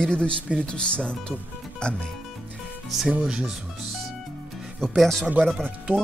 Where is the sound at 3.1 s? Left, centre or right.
Right.